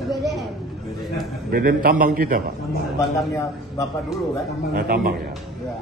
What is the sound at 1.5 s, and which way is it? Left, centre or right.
Speech, right.